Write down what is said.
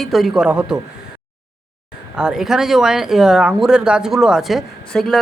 তৈরি করা হতো। আর এখানে যে আঙুরের গাছগুলো আছে সেগুলো।